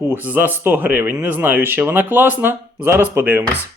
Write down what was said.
За 100 гривень. Не знаю, чи вона класна. Зараз подивимось.